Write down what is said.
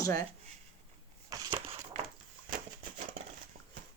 Może.